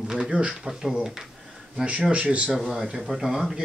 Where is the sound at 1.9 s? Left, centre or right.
Right.